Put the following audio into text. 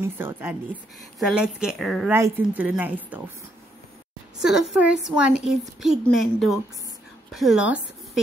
Miss out on this. So let's get right into the nice stuff. So the first one is Pigmentdox Plus